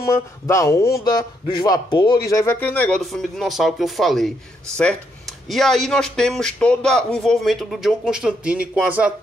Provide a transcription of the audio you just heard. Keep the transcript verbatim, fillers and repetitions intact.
Da onda, dos vapores, aí vai aquele negócio do filme Dinossauro que eu falei, certo? E aí nós temos todo o envolvimento do John Constantine com as